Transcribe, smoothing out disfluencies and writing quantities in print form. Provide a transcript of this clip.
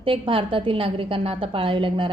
प्रत्येक भारतातील नागरिकांना आता पाळावी लागणार.